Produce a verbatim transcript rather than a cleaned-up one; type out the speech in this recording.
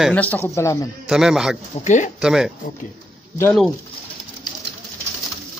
والناس تاخد بالها منها. تمام يا حاج. Okay. تمام. Okay، ده لون.